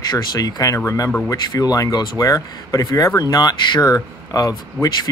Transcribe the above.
So you kind of remember which fuel line goes where. But if you're ever not sure of which